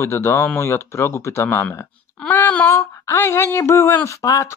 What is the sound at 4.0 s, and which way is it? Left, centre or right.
Speech, left.